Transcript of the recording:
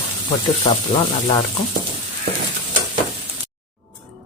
போட்டு சாப்பிட்லாம், நல்லாயிருக்கும்.